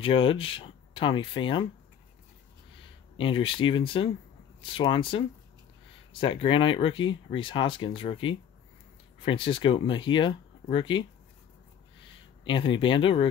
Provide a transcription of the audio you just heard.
Judge, Tommy Pham, Andrew Stevenson, Swanson, Zach Granite rookie, Rhys Hoskins rookie, Francisco Mejia rookie, Anthony Banda.